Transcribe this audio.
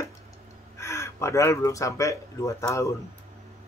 Padahal belum sampai 2 tahun.